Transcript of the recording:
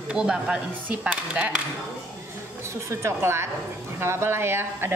Aku bakal isi pakai susu coklat. Nggak apa-apa lah ya, ada.